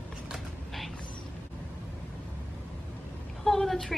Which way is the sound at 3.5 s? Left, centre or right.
Centre.